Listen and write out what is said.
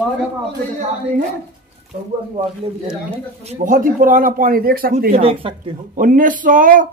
आज हम आपको दिखाते हैं पौआ की वाटले भी लगी है। बहुत ही पुराना पानी देख सकते हैं, देख सकते हो। 1900।